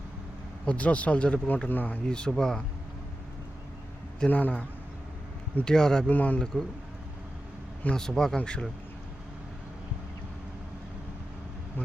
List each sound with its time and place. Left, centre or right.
0.6 s speech: left
2.0 s speech: centre
4.3 s speech: left
5.5 s speech: centre
6.1 s speech: left
6.4 s speech: centre
7.9 s speech: centre